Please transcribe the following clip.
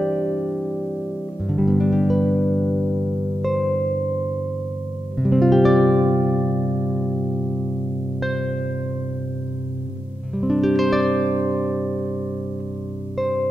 (no speech)